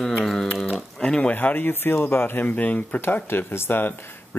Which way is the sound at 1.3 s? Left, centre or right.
Left.